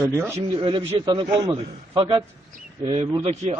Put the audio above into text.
Şimdi öyle bir şey tanık olmadık. Fakat buradaki